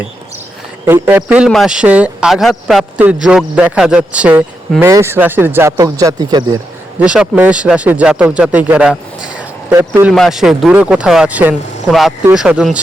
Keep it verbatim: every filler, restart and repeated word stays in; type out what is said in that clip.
এই এপ্রিল মাসে আঘাত প্রাপ্তির যোগ দেখা যাচ্ছে মেষ রাশির জাতক জাতিকাদের। যেসব মেষ রাশির জাতক জাতিকারা এপ্রিল মাসে দূরে কোথাও আছেন, কোনো আত্মীয় স্বজন।